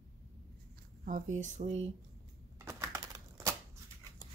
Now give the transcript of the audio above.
Obviously.